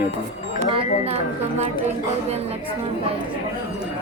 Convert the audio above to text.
મારું નામ કુમાર ટ્વિંકલબેન લક્ષ્મણભાઈ છે.